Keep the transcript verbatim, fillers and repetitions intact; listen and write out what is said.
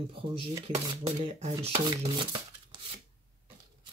Projet que vous voulez un changement.